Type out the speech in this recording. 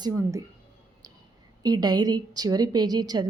ఉంది. ఈ డైరీ చివరి పేజీ చదివి.